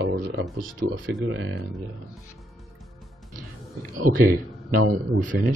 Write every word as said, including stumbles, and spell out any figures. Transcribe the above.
Our outputs to a figure and uh, okay, now we finish.